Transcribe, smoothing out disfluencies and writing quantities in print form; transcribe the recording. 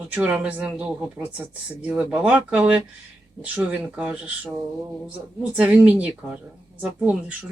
Вчора ми з ним довго про це сиділи, балакали. Що він каже, що ну, це він мені каже. Запомни, що.